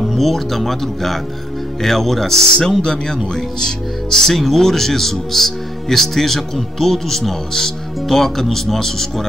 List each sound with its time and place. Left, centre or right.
0.0 s speech: centre
4.3 s speech: centre